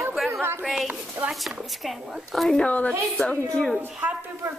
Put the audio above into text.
Grandma Gray watching this, Grandma. I know, that's so cute. Happy birthday.